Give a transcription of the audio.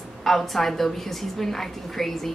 Outside though, because he's been acting crazy.